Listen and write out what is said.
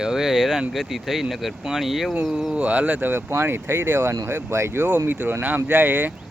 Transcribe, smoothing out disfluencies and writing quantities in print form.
હવે હેરાનગતિ થઈ, નકર પાણી એવું હાલત, હવે પાણી થઈ રહેવાનું હે ભાઈ. જોવો મિત્રો, નામ જાય.